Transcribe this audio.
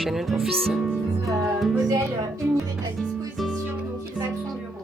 Ofisi. Modèle unique à disposition, donc il va de son bureau.